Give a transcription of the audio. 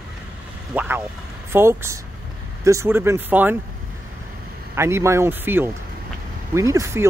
Wow. Folks, this would have been fun. I need my own field. We need a field.